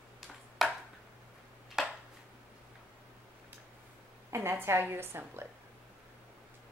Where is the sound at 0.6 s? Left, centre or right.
Centre.